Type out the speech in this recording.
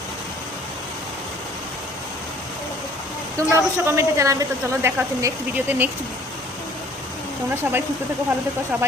তোমরা অবশ্য কমেন্টে জানাবে। তো চলো, দেখা হচ্ছে নেক্সট ভিডিওতে। নেক্সট তোমরা সবাই সুস্থ থেকো, ভালো থেকো সবাই।